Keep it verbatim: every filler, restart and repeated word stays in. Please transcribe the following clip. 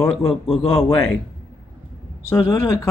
will, will go away. So those are.